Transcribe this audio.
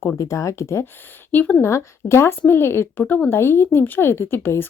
ಇಟ್ಕೊಂಡಿದ್ದಾಗಿದೆ. ಇವನ್ನ ಗ್ಯಾಸ್ ಮೇಲೆ ಇಟ್ಬಿಟ್ಟು ಒಂದು 5 ನಿಮಿಷ ಈ ರೀತಿ.